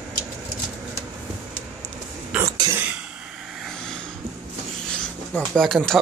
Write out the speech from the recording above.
Okay. Now back on top.